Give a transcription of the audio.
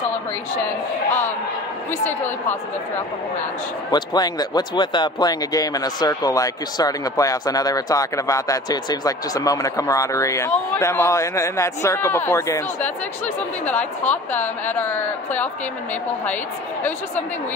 Celebration. We stayed really positive throughout the whole match. What's with playing a game in a circle like you're starting the playoffs? I know they were talking about that too. It seems like just a moment of camaraderie and them all in that circle before games. So that's actually something that I taught them at our playoff game in Maple Heights. It was just something we